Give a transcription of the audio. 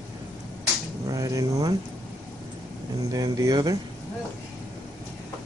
Right in one and then the other.